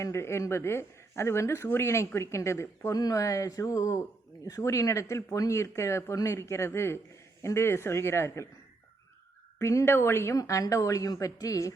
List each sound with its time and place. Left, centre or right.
0.0 s speech: left
2.9 s a woman's voice: left
9.6 s speech: left
10.3 s a woman's voice: left